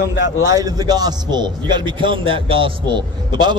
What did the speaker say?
That light of the gospel. You got to become that gospel. The Bible